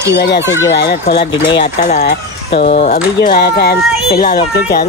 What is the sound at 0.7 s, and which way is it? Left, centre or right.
Speech, left.